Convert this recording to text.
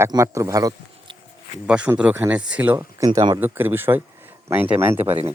একমাত্র ভারত বসন্তর ওখানে ছিল, কিন্তু আমার দুঃখের বিষয় মাইনটা মানতে পারিনি।